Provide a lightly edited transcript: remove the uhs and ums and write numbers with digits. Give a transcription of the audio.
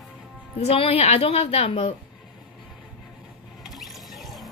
Because I don't have that emote.